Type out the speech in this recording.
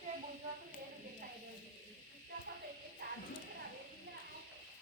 Bunyi.